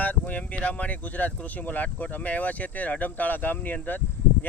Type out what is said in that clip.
હું એમબી રામાણી, ગુજરાત કૃષિ મોલ, રાજકોટ. અમે આવ્યા છીએ અત્યારે હડમતાળા ગામની અંદર.